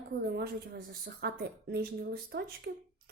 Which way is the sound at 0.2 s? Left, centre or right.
Right.